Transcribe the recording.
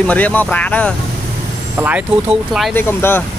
មករៀបមកប្រាទៅតម្លៃធូរធូរថ្លៃទេកុំព្យូទ័រ។